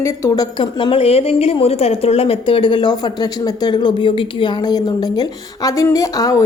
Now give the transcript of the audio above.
തുടക്കം നമ്മൾ ഏതെങ്കിലും ഒരു തരത്തിലുള്ള മെത്തേഡുകൾ, law of attraction മെത്തേഡുകൾ ഉപയോഗിക്കുകയാണ് എന്നുണ്ടെങ്കിൽ അതിന്റെ ആ.